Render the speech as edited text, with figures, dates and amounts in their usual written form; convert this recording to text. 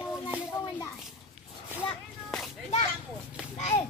Ndak. Ndak.